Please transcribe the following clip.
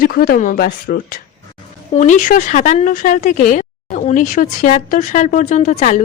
দীর্ঘতম bus route. 1957 সাল থেকে 1976 সাল পর্যন্ত চালু।